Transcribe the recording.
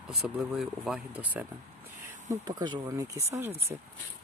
Особливої уваги до себе. Ну, покажу вам, які саджанці.